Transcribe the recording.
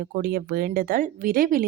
கூடிய வேண்டுதல் விரைவில்.